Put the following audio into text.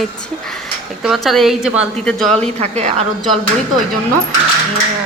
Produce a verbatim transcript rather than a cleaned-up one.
নিচ্ছি, দেখতে পাচ্ছ। আর এই যে বালতিতে জলই থাকে, আরও জল ভরি তো ওই জন্য।